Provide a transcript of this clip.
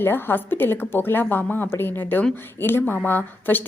ஹாஸ்பிட்டலுக்கு போகலாம் வாமா அப்படின்னதும், இல்லை மாமா, ஃபர்ஸ்ட்.